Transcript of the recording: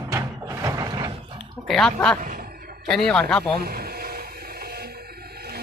โอเคครับอ่ะ แค่นี้ก่อนครับผม